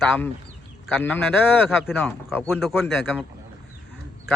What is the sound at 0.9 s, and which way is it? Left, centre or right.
A man's voice, centre.